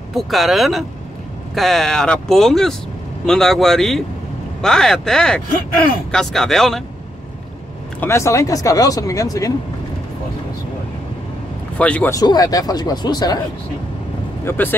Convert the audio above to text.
Apucarana, Arapongas, Mandaguari, vai até Cascavel, né? Começa lá em Cascavel, se não me engano, isso aqui, né? Foz do Iguaçu, acho. Foz do Iguaçu? Vai até Foz do Iguaçu, será? Sim. Eu pensei